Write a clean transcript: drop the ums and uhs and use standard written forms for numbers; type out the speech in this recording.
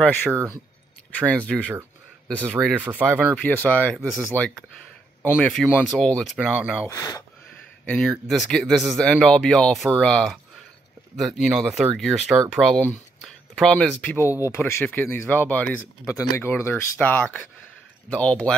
Pressure transducer. This is rated for 500 PSI. This is like only a few months old. It's been out now. And this is the end all be all for the, you know, the third gear start problem. The problem is people will put a shift kit in these valve bodies, but then they go to their stock, the all black.